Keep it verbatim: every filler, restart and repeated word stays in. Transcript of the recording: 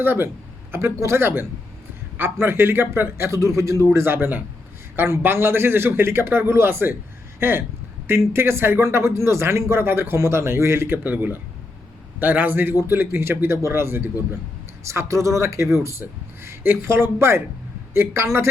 যাবেন? আপনি কোথায় যাবেন? আপনার হেলিকপ্টার এত দূর পর্যন্ত উড়ে যাবে না, কারণ বাংলাদেশে যেসব হেলিকপ্টারগুলো আছে, হ্যাঁ, তিন থেকে চার ঘন্টা পর্যন্ত জার্নিং করা তাদের ক্ষমতা নাই ওই হেলিকপ্টারগুলোর। তাই রাজনীতি করতে হলে একটু হিসাব কিতাব করে রাজনীতি করবেন। ছাত্র জনতা খেপে উঠছে। এক ফলক বাইর এক কান্না থেকে।